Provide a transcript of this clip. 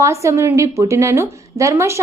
నుండి పుట్టినను.